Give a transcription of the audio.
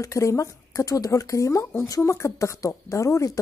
الكريمة، كتوضعوا الكريمة وأنتم كتضغطوا، ضروري.